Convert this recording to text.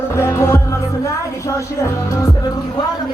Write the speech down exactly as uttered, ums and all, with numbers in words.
내 보안막에서 나에게 현실은 새벽.